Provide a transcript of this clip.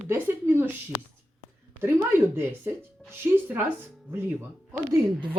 10 мінус 6. Тримаю 10, 6 раз вліво. 1, 2.